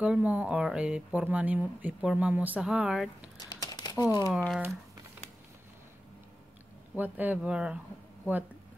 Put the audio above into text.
Mo or iporma mo sa heart or whatever what.